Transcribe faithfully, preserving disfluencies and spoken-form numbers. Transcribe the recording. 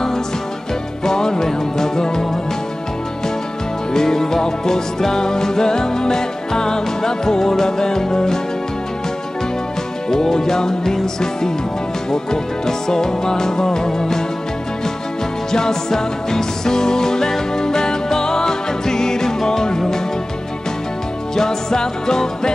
Varenda dag. Vi var på stranden med alla våra vänner. Och jag minns hur fin vår korta sommar var. Jag satt i solen, det var en tidig morgon. Jag satt och